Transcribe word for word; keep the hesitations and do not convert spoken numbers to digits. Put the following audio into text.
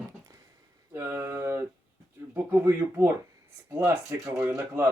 Е, боковий упор з пластиковою накладкою.